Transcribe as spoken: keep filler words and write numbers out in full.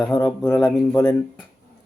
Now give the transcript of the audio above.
রব্বুল আলামিন বলেন।